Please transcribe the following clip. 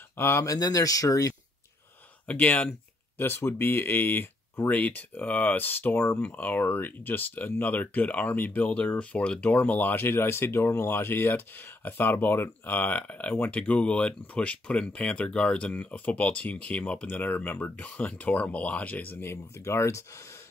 And then there's Shuri. Again, this would be a great storm or just another good army builder for the Dora Milaje. Did I say Dora Milaje yet? I thought about it. I went to Google it and put in Panther Guards, and a football team came up, and then I remembered Dora Milaje is the name of the guards.